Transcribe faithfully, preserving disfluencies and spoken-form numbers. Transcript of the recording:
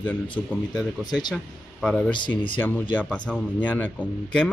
Del subcomité de cosecha para ver si iniciamos ya pasado mañana con quema.